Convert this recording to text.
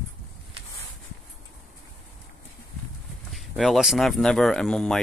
Well, listen, I've never in my